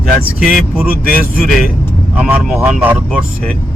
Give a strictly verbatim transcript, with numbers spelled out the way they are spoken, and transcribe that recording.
আজকে পুরো দেশ জুড়ে আমার মহান ভারতবর্ষে।